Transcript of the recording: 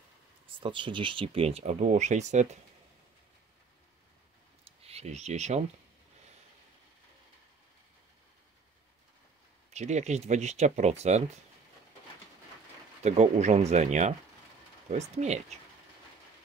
135, a było 660, czyli jakieś 20% tego urządzenia to jest miedź.